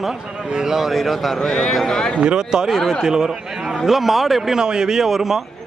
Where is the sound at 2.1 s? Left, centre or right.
Centre.